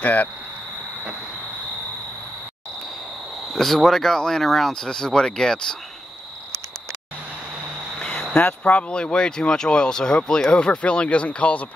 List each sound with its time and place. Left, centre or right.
0.0 s speech: left
3.5 s speech: centre
8.0 s cricket: centre
8.4 s speech: left